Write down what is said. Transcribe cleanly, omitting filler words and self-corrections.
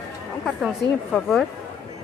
Dá um cartãozinho, por favor.